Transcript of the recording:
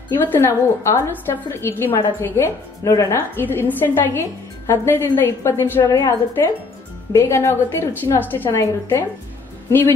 ಇವತ್ತು ನಾವು ಆಲೂ ಸ್ಟಫ್ಡ್ ಇಡ್ಲಿ ಮಾಡೋದು ಹೇಗೆ ನೋಡೋಣ. ಇದು ಇನ್ಸ್ಟೆಂಟ್ ಆಗಿ 15ರಿಂದ 20 ನಿಮಿಷದೊಳಗಡೆ ಆಗುತ್ತೆ, ಬೇಗನೂ ಆಗುತ್ತೆ, ರುಚಿನೂ ಅಷ್ಟೇ ಚೆನ್ನಾಗಿರುತ್ತೆ. ನೀವು.